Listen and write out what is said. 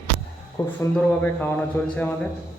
খুব সুন্দরভাবে খাওয়ানো চলছে আমাদের।